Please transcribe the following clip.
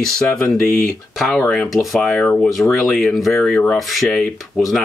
70 power amplifier was really in very rough shape, was not